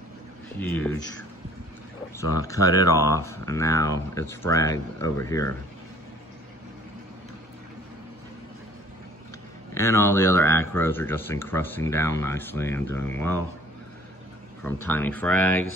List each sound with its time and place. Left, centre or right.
0.6 s speech: centre
2.1 s speech: centre
9.8 s speech: centre
14.9 s speech: centre